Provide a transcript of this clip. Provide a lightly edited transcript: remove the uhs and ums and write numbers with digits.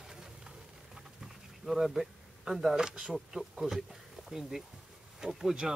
Dovrebbe andare sotto così, quindi appoggiamo.